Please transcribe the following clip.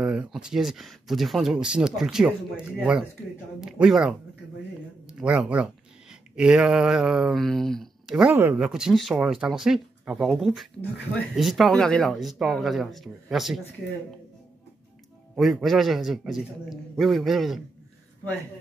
antillaise pour défendre aussi notre culture. Voilà. Parce que t'aurais beaucoup Oui, voilà. Avec le Brésil, hein. Voilà. Et voilà, bah, continue sur ta lancée par rapport au groupe. Donc, ouais. N'hésite pas à regarder là, n'hésite pas à regarder là, si tu veux. Merci. Parce que Oui, vas-y, vas-y, vas-y, vas-y. Oui, vas-y, vas-y. Ouais.